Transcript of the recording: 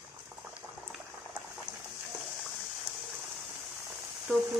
Tofu.